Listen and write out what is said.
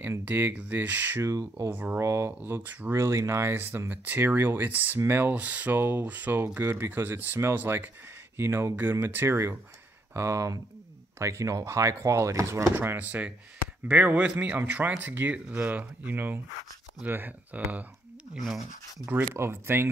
And dig this shoe overall. Looks really nice. The material, it smells so, so good because it smells like, you know, good material. Like, you know, high quality is what I'm trying to say. Bear with me. I'm trying to get the, you know, grip of things.